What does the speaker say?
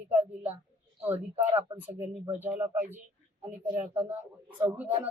अधिकार दिला, तो अधिकार आपण सगळ्यांनी बजावला पाहिजे आणि खऱ्या अर्थानं संविधानात.